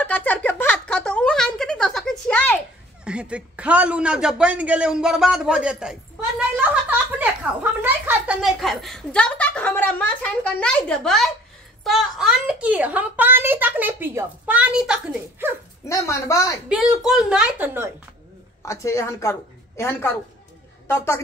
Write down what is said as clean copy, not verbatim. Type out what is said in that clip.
कचर के भात खा तो ओ आनि के नहीं दऽ सकै छियै? तऽ खा लू ना, जब बनि गेलै उन बर्बाद भऽ जेतै। बनैलो हो तऽ अपने खाउ, हम नहीं खायब तऽ नहीं खायब। जब तक हमरा माछ आनि कऽ नहीं देबै तऽ अन्न की हम पानी तक नहीं पियब, पानी तक नहीं। नहीं मानबै? बिल्कुल नहीं तऽ नहीं। अच्छा एहन करू, एहन करू, तब तक।